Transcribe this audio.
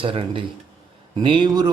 చేశారండి. నీవు.